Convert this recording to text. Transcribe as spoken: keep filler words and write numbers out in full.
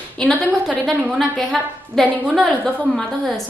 Y no tengo hasta ahorita ninguna queja de ninguno de los dos formatos de desodorante.